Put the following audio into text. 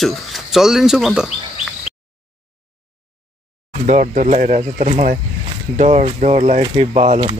चलिदिन्छु म त। डर डर लागिरहेको छ, तर मलाई डर डर लागेको केही बाल हुँदैन।